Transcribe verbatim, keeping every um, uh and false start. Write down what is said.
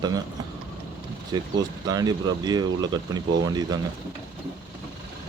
Check post தாண்டி அப்புறம் அப்படியே உள்ளே கட் பண்ணி போக வேண்டியதாங்க.